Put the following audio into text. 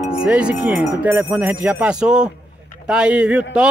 6.500. O telefone a gente já passou. Tá aí, viu? Top.